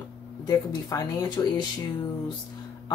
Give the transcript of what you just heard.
There could be financial issues.